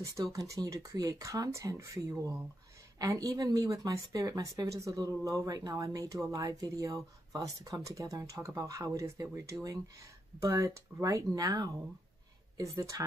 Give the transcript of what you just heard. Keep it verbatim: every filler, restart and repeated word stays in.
To still continue to create content for you all. And even me with my spirit, my spirit is a little low right now. I may do a live video for us to come together and talk about how it is that we're doing. But right now is the time.